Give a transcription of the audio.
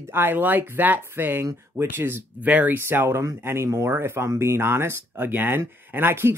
I like that thing, which is very seldom anymore, if I'm being honest, again. And I keep